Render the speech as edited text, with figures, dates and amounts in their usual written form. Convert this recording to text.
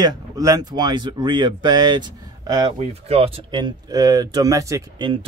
Lengthwise rear bed. We've got in Dometic